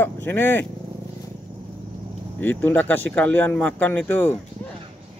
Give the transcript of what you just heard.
Sini. Itu ndak kasih kalian makan itu.